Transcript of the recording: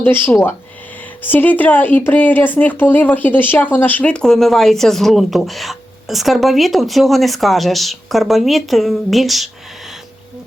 Дійшло. Селітра і при рясних поливах і дощах вона швидко вимивається з ґрунту. З карбамідом цього не скажеш. Карбамід більш.